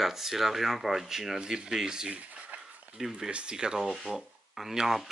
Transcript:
Ragazzi, la prima pagina di Basil l'investigatopo. Andiamo a